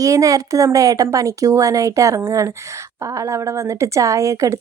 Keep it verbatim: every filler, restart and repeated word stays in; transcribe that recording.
ഈ നേരത്ത് നമ്മുടെ ഏട്ടൻ പണിക്ക് പോകാനായിട്ട് ഇറങ്ങുകയാണ്. അപ്പോൾ ആളവിടെ വന്നിട്ട് ചായയൊക്കെ എടുത്ത്.